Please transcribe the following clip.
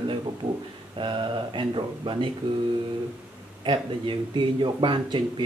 លើពពួក Android។ បាទនេះគឺ app ដែលយើងទាញយកបានចេញពី